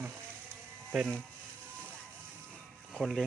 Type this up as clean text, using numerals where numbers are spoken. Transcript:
เป็น คนเลี้ยง